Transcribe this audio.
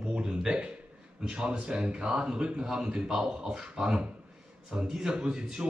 Boden weg und schauen, dass wir einen geraden Rücken haben und den Bauch auf Spannung. So, in dieser Position.